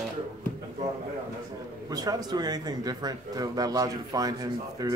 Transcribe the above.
Was Travis doing anything different that allowed you to find him through